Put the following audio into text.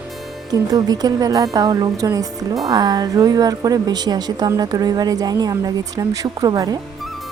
কিন্তু বিকেলবেলা তাও লোকজন এসেছিলো, আর রবিবার করে বেশি আসে। তো আমরা তো রবিবারে যাইনি, আমরা গেছিলাম শুক্রবারে।